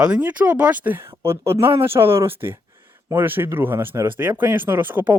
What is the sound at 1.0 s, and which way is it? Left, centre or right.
Speech, right.